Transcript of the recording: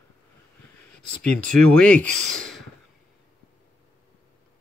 It's been 2 weeks.